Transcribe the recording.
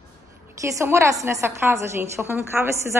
Aqui, se eu morasse nessa casa, gente, eu arrancava esses